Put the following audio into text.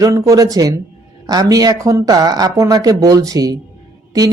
প্রেরণ করেছেন, আমি এখন তা আপনাকে বলছি। তিনি।